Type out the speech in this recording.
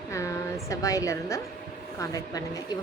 செவ்வாயில் இருந்தால் காண்டாக்ட் பண்ணுங்கள். இவங்க.